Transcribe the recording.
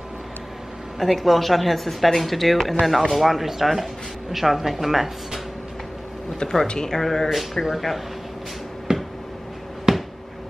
I think Lil Sean has his bedding to do, and then all the laundry's done. And Sean's making a mess with the protein or his pre-workout.